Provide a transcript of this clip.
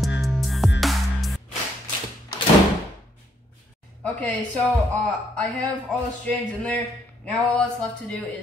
Okay, so I have all the strands in there. Now all that's left to do is